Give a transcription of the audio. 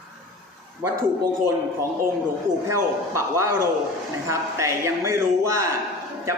วัตถุมงคลขององค์หลวงปู่แพ้วปะวะโรนะครับ แต่ยังไม่รู้ว่าจะ